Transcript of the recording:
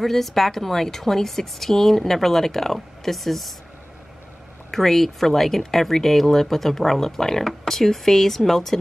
This back in like 2016, never let it go. This is great for like an everyday lip with a brown lip liner. Too Faced Melted.